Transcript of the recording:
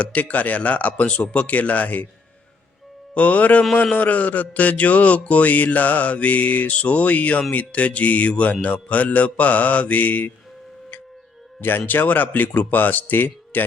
प्रत्येक कार्याला आपण सोपं केलं आहे. और मनोरथ जो कोई लावे, सोई अमित जीवन फल पावे. ज्यांच्यावर आपली कृपा असते.